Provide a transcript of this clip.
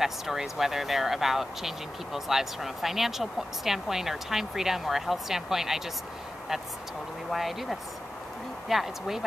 Stories, whether they're about changing people's lives from a financial standpoint or time freedom or a health standpoint. That's totally why I do this. Yeah, it's way better.